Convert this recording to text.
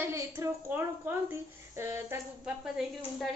ହେଲେ ଏଥର କ'ଣ କହନ୍ତି, ତାକୁ ବାପା ଯାଇକିରି ଉଣ୍ଡାଳି।